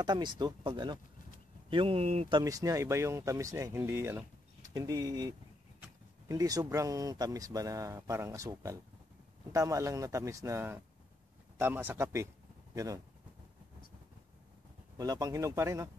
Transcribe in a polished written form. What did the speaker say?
Matamis to pag ano. Yung tamis niya, iba yung tamis niya eh. Hindi ano, hindi sobrang tamis ba na parang asukal. Tama lang na tamis na tama sa kape. Ganun. Wala pang hinog pa rin, no?